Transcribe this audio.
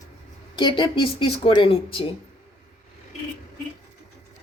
কেটে piece piece করে নিচ্ছি।